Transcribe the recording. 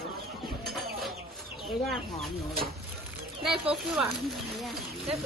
ยาย่าหอมหนูเหรอ ได้โฟกอยู่อ่ะ ยาย่าหอม ได้